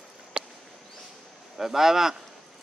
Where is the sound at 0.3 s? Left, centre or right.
Right.